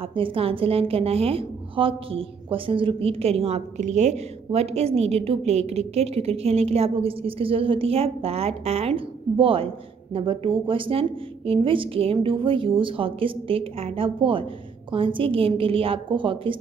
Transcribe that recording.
आपने इसका answer learn करना है hockey. Questions repeat कर रही हूँ आपके लिए। What is needed to play cricket? Cricket खेलने के लिए आपको किस चीज़ की ज़रूरत होती है? Bat and ball. Number 2 question, in which game do we use hockey stick and a ball? कौन सी गेम के लिए आपको हॉकी